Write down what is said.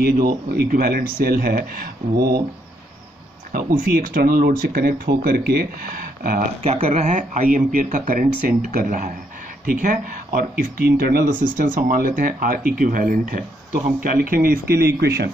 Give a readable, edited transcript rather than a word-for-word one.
ये जो equivalent cell है वो उसी एक्सटर्नल लोड से कनेक्ट होकर के क्या कर रहा है, I ampere का करंट सेंड कर रहा है, ठीक है। और इसकी इंटरनल रेसिस्टेंस हम मान लेते हैं आर इक्विवेलेंट है। तो हम क्या लिखेंगे इसके लिए इक्वेशन?